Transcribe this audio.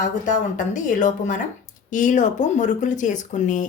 ఉంటుంది. ఈలోపు మురుకులు చేసుకుని.